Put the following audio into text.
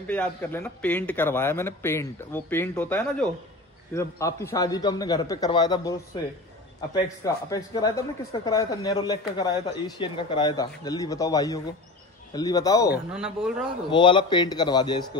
पे याद कर लेना, पेंट करवाया मैंने, पेंट, वो पेंट होता है ना जो जब आपकी शादी पे हमने घर पे करवाया था बुरुश से, अपेक्स का, अपेक्स कराया था हमने, किसका कराया था, नेरोलैक का कराया था, एशियन का कराया था। जल्दी बताओ भाइयों को, जल्दी बताओ। ना बोल रहा हूँ। वो वाला पेंट करवा दिया इसके।